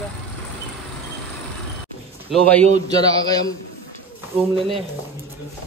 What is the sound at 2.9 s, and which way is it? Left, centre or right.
Speech, centre.